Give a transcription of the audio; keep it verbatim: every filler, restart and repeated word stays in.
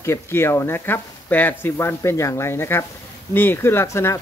เก็บเกี่ยวนะครับแปดสิบวันเป็นอย่างไรนะครับนี่คือลักษณะ